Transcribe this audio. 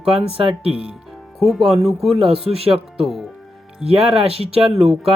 लोकांसाठी खूप अनुकूल असू शकतो. या राशीच्या लोकांना.